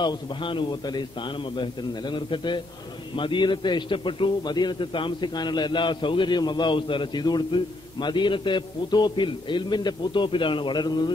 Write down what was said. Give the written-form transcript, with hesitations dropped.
സുബ്ഹാനഹു വ തആല ഈ സ്ഥാനം അദ്ദേഹത്തിന് നിലനിർത്തട്ടെ. മദീനത്തെ ഇഷ്ടപ്പെട്ടു. മദീനത്തെ താമസിക്കാനുള്ള എല്ലാ സൗകര്യവും അല്ലാഹു തആല ചെയ്തു കൊടുത്ത് മദീനത്തെ പൂത്തോപ്പിൽ, ഇൽമിന്റെ പൂത്തോപ്പിലാണ് വളരുന്നത്.